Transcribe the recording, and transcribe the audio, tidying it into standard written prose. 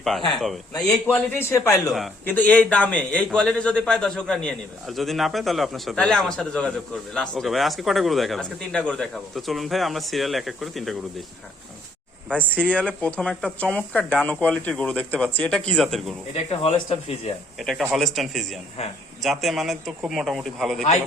পায় তবে। না, এই কোয়ালিটি সে পাইলো, কিন্তু এই দামে এই কোয়ালিটি যদি পায় দর্শকরা নিয়ে নেবে। আর যদি না পায় তাহলে আপনার সাথে, তাহলে আমার সাথে যোগাযোগ করবে লাস্ট। ওকে ভাই, আজকে কয়টা গরু দেখাবেন? আজকে তিনটা গরু দেখাবো। তো চলুন ভাই, আমরা সিরিয়ালে এক এক করে তিনটা গরু দেখি। ভাই, সিরিয়ালে প্রথম একটা চমৎকার ডানো কোয়ালিটির গরু দেখতে পাচ্ছি, এটা কি জাতের গরু? এটা একটা হলস্টাইন ফ্রিজিয়ান। এটা একটা হলস্টাইন ফ্রিজিয়ান। হ্যাঁ। জাতে মানে তো খুব মোটামুটি ভালো দেখতে। হাই।